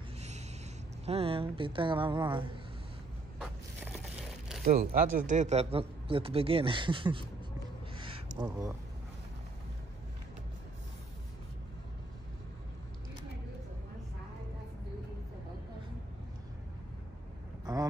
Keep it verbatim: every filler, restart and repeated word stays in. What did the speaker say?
I be thinking I'm lying. Dude, I just did that at the beginning. Uh-oh. You can't do it to one side. You have to do it to both of them. I don't